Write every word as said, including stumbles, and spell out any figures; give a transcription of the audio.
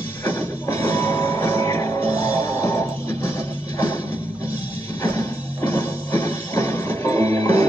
(no speech)